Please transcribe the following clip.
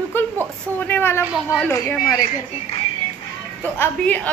बिल्कुल सोने वाला माहौल हो गया हमारे घर में। तो अभी।